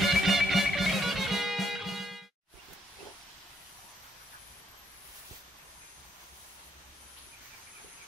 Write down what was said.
(no speech)